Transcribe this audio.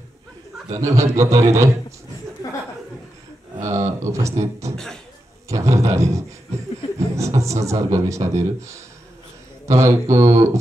धन्यवाद गद्दारी दाई, उपस्थित क्यामेराधारी सञ्चारकर्मी साथीहरू, तपाईँको।